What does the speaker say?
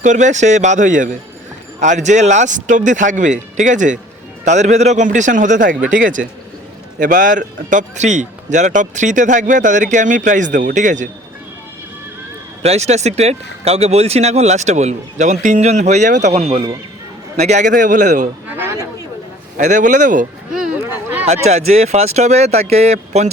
করবে সে বাদ হয়ে যাবে, আর যে লাস্ট অবধি থাকবে, ঠিক আছে, তাদের ভেতরেও কম্পিটিশান হতে থাকবে, ঠিক আছে। এবার টপ থ্রি, যারা টপ থ্রিতে থাকবে তাদেরকে আমি প্রাইজ দেবো, ঠিক আছে। প্রাইসটা সিক্রেট, কাউকে বলছি না এখন, লাস্টে বলবো, যখন তিনজন হয়ে যাবে তখন বলবো, নাকি আগে থেকে বলে দেবো? আগে থেকে বলে দেবো। আচ্ছা, যে ফার্স্ট হবে তাকে 50।